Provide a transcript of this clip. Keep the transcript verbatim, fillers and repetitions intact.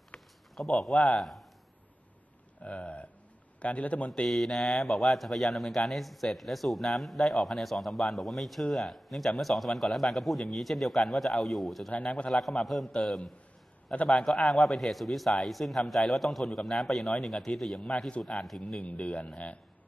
เขาบอกว่า การที่รัฐมนตรีนะบอกว่าจะพยายามดำเนินการให้เสร็จและสูบน้ำได้ออกภายใน สองสาม วันบอกว่าไม่เชื่อเนื่องจากเมื่อ สองสาม วันก่อนรัฐบาลก็พูดอย่างนี้เช่นเดียวกันว่าจะเอาอยู่สุดท้ายน้ำก็ทะลักเข้ามาเพิ่มเติม รัฐบาลก็อ้างว่าเป็นเหตุสุดวิสัยซึ่งทำใจแล้วว่าต้องทนอยู่กับน้ำไปอย่างน้อยหนึ่งอาทิตย์หรืออย่างมากที่สุดอาจถึงหนึ่งเดือนฮะ